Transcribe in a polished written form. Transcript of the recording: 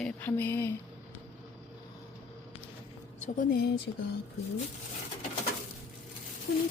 밤에 저번에 제가 그